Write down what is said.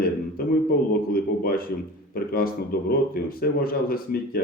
Тому й Павло, коли побачив прекрасну доброту, все вважав за сміття.